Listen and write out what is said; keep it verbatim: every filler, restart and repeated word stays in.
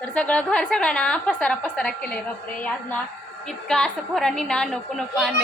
तर सगळं घर सगळं ना पसारा पसारा केलंय. बापरे, आज ना इतकं असं पोरांनी ना नको नको आणलं.